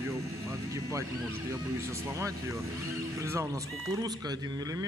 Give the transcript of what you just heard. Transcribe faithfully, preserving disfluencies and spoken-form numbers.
Ее отгибать может, я боюсь сломать ее. Фреза у нас кукурузка один миллиметр.